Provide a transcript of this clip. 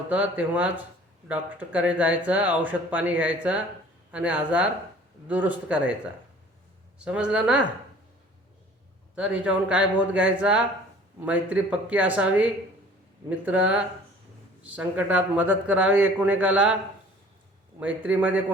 होतं तेव्हाच डॉक्टरकडे जायचं, औषध पाणी घ्यायचं आणि आजार दुरुस्त करायचा. समजलं ना? तर ह्याच्यावरून काय बोध घ्यायचा? मैत्री पक्की असावी, मित्र संकटात मदत करावी एकमेकाला. मैत्रीमध्ये.